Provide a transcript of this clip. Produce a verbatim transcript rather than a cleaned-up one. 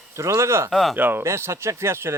Duran Aga. Ha. Ya Ben satacak fiyat söyledim.